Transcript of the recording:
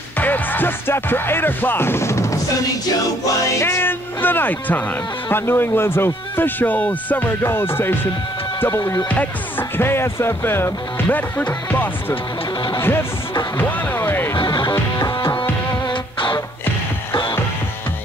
It's just after 8 o'clock. Sonny Joe White. In the nighttime on New England's official summer gold station, WXKS-FM, Medford, Boston. Kiss 108.